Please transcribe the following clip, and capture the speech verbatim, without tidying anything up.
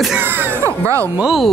Bro, move.